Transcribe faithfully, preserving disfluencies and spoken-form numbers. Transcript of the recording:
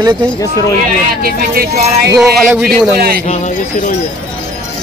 लेते हैं। ये सिरोही की है। वो अलग वीडियो बनाएंगे। हाँ हाँ, ये सिरोही है।